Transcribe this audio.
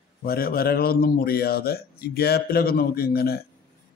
വരകളൊന്നും മുറിയാതെ ഈ ഗ്യാപ്പിലൊക്കെ നമുക്ക് ഇങ്ങനെ.